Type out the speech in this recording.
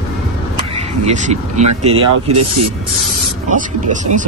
E esse material aqui desse... Nossa, que pressão isso.